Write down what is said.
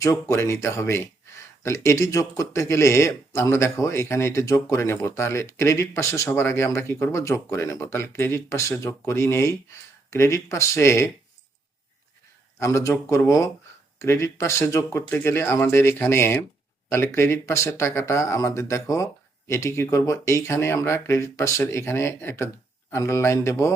যোগ করে নিতে হবে। তাহলে এটি যোগ করতে গেলে আমরা দেখো এখানে এটা যোগ করে নেব। তাহলে ক্রেডিট পাশে সবার আগে আমরা কি করব? যোগ করে নেব। তাহলে ক্রেডিট পাশে যোগ করি নেই, ক্রেডিট পাশে আমরা যোগ করব। ক্রেডিট পাশে যোগ করতে গেলে আমাদের এখানে তাহলে ক্রেডিট পাশের টাকাটা আমাদের দেখো এটি কি করব, এইখানে আমরা ক্রেডিট পাশের এখানে একটা আন্ডারলাইন দেব।